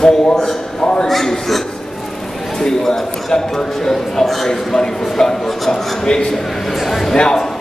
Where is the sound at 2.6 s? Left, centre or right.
Centre.